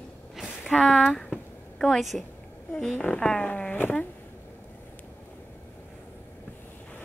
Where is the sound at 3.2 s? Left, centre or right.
Centre.